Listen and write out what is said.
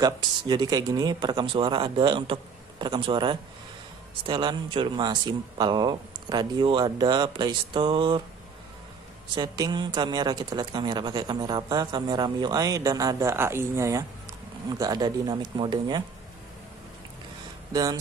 Gaps. Jadi kayak gini, perekam suara ada untuk perekam suara. Setelan cuma simpel, radio ada, Play Store, setting kamera, kita lihat kamera pakai kamera apa, kamera MIUI, dan ada AI-nya ya, nggak ada dynamic modenya. Dan